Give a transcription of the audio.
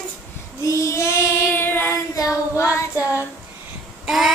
The air and the water.